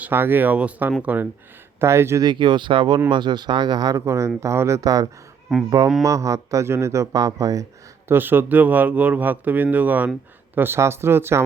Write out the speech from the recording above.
শাকে অবস্থান করেন। তাই যদি কেউ শ্রাবণ মাসে শাক আহার করেন তাহলে তার ব্রহ্মা হত্যাজনিত পাপ হয়। তো শ্রদ্ধেয় গৌর ভক্তবৃন্দগণ, তো শাস্ত্র হচ্ছে।